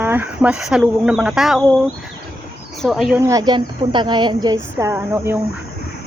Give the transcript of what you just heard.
Masasalubong ng mga tao. So ayun nga dyan, pupunta nga yan dyan sa ano yung